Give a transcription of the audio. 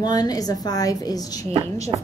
One is a 5 is change, of